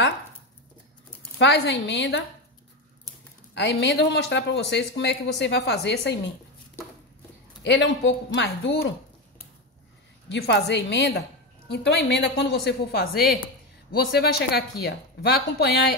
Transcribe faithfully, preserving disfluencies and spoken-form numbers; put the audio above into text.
Faz a emenda. A emenda eu vou mostrar pra vocês como é que você vai fazer essa emenda. Ele é um pouco mais duro de fazer emenda. Então a emenda, quando você for fazer, você vai chegar aqui, ó, vai acompanhar.